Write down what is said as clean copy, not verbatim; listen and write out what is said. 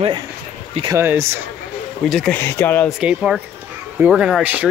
Because we just got out of the skate park. We were gonna ride street.